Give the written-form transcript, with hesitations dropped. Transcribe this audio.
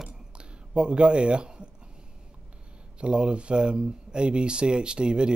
What we've got here is a lot of AVCHD video.